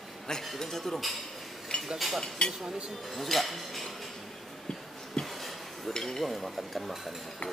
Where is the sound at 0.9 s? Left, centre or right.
Centre.